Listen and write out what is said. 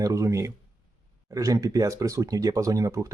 Не розумію. Режим PPS присутній в діапазоні напруг.